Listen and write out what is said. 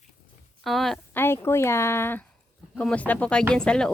Oh, ay kuya. Kumusta po kayo dyan sa loob?